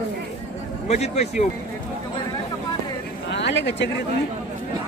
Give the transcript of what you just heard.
मजीद पैसे हो. आले का चक्री तुम्ही?